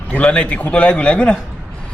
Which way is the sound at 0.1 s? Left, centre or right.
Centre.